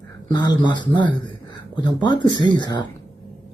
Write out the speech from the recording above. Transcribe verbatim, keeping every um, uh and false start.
நாலு மாதம் தான் ஆகுது. கொஞ்சம் பார்த்து செய்யுங்க சார்.